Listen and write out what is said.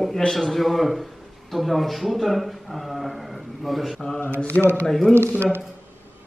Я сейчас делаю top-down шутер, сделать на Unity.